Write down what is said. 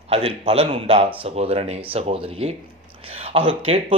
அதில் பலன் உண்டா சகோதரனே, சகோதரியே? ஆக கேட்ப.